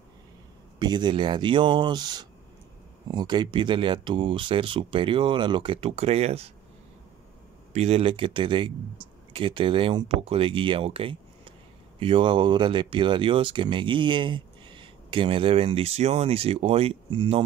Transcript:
Pídele a Dios, ok, pídele a tu ser superior, a lo que tú creas. Pídele que te dé un poco de guía, ok. Yo ahora le pido a Dios que me guíe, que me dé bendición, y si hoy no